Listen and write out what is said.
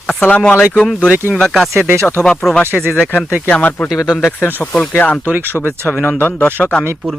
আসসালামু আলাইকুম। দূরে কিংবা কাছে, দেশ অথবা প্রবাসে যে যেখান থেকে আমার প্রতিবেদন দেখছেন সকলকে আন্তরিক শুভেচ্ছা অভিনন্দন। দর্শক, আমি পূর্বে